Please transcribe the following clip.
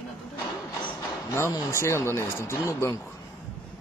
Não, não chega no Donense, tem tudo no banco.